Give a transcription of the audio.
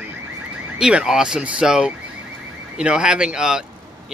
Even awesome. So, you know, having,